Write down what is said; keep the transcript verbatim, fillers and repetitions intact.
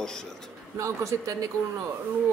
Sieltä. No onko sitten niin kuin